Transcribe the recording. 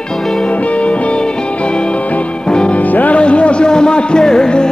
Shadows wash all my cares.